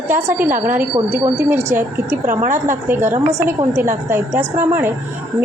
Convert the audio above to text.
त्यासाठी लागणारी कोणती कोणती मिरची आहे, किती प्रमाणात लागते, गरम मसाले कोणते लागत आहेत, त्याचप्रमाणे.